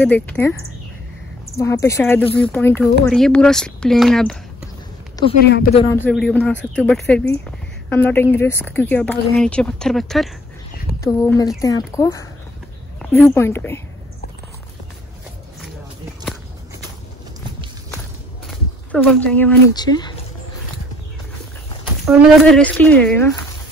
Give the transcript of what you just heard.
देखते हैं वहाँ पे शायद व्यू पॉइंट हो। और ये पूरा प्लेन अब तो फिर यहाँ पे तो आराम से वीडियो बना सकते हो, बट फिर भी I am not taking risk क्योंकि अब आ गए हैं नीचे पत्थर पत्थर। तो मिलते हैं आपको व्यू पॉइंट पे। तो हम जाएंगे वहाँ नीचे और मैं ज़्यादा रिस्क नहीं ले रही ना।